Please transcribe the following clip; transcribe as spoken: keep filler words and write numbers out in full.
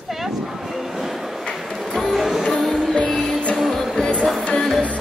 Come with me to a place of fantasy.